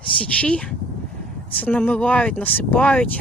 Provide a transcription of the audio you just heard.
Січі. Це намивають, насипають.